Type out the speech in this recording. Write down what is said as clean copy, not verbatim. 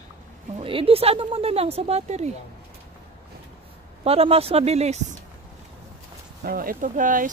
Oh, eh di sa ano mo na lang, sa battery. Para mas mabilis. Oh, ito guys.